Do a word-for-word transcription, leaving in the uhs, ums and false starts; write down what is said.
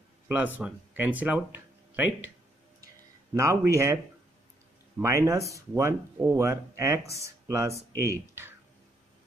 plus one, cancel out, right? Now we have minus one over x plus eight.